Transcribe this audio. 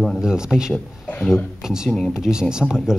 on a little spaceship and you're consuming and producing, at some point you've got to